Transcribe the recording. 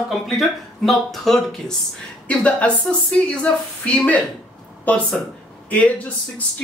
Completed. Now third case, if the assessee is a female person, age 60.